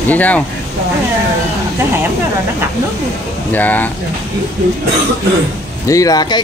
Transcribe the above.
Vậy sao? Cái hẻm đó là nó ngập nước luôn. Dạ. Vậy là cái.